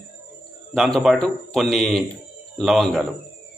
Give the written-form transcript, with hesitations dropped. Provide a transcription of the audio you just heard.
దాంతోపాటు కొన్ని లవంగాలు.